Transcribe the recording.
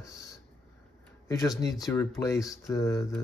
You just need to replace the